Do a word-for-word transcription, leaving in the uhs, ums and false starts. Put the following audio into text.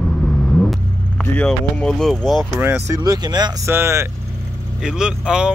Give y'all one more little walk around. See, looking outside, it looked all.